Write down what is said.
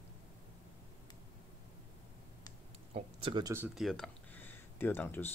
哦，这个就是第二档，第二档就是。